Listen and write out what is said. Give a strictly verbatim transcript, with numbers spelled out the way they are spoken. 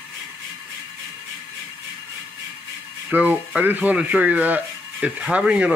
So I just want to show you that it's having an